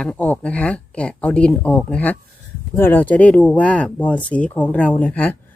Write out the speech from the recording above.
ออกนะคะ แกะเอาดินออกนะคะ เพื่อเราจะได้ดูว่าบอนสีของเรานะคะ